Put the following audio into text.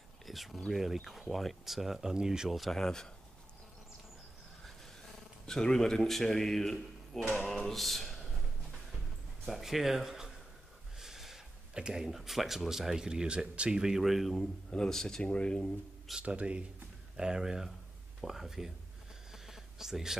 is really quite unusual to have. So the room I didn't show you was back here. Again, flexible as to how you could use it. TV room, another sitting room, study area, what have you. It's the